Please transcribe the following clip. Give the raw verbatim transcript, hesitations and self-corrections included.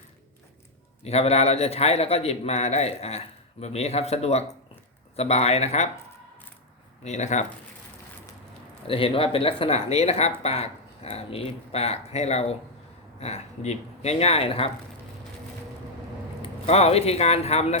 นี่ครับเวลาเราจะใช้แล้วก็หยิบมาได้อ่าแบบนี้ครับสะดวก สบายนะครับ นี่นะครับ จะเห็นว่าเป็นลักษณะนี้นะครับ ปากอ่ามีปากให้เรา อ่าหยิบง่าย ๆนะครับ ก็วิธีการทำนะ